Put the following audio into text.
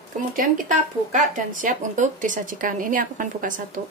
Kemudian kita buka dan siap untuk disajikan. Ini aku akan buka satu.